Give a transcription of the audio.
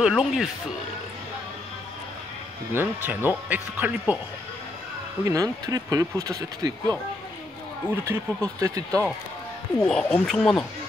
롱기누스. 여기는 제노 엑스칼리버. 여기는 트리플 부스터 세트도 있고요. 여기도 트리플 부스터 세트 있다. 우와, 엄청 많아.